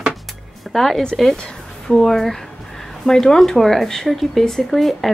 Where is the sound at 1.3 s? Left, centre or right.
Centre.